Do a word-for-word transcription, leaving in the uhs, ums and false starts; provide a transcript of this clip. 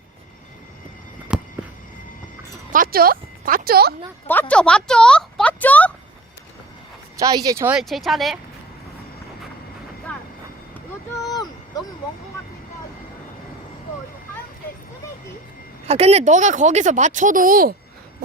봤죠? 봤죠? 봤죠? 봤죠? 봤죠? 자, 이제 저, 제 차례. 자, 이거 좀 너무 먼 것 같으니까 이거, 이거 하얀색 쓰레기. 아, 근데 너가 거기서 맞춰도.